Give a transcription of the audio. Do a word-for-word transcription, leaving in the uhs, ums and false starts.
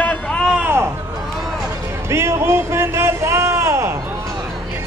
Das A! Wir rufen das A!